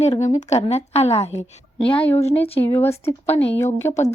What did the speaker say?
निर्गमित करण्यात आला आहे. या योजनेची व्यवस्थितपणे योग्य पद्धतीने.